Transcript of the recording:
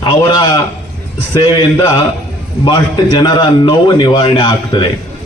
ಅವರ ಸೇವೆಯಿಂದ ಬಹಳಷ್ಟು ಜನರ ನೋವು ನಿವಾರಣೆ ಆಗ್ತದೆ.